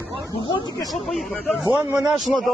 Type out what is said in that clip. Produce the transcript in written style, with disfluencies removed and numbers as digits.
Ну от тільки що поїхав. Вон мене ж.